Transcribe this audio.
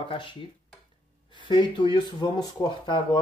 Abacaxi. Feito isso, vamos cortar agora.